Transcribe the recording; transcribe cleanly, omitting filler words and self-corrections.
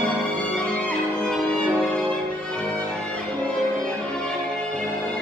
(no speech)